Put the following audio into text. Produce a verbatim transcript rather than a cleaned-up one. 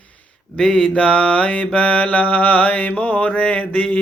বিদায় বেলায় মোরে।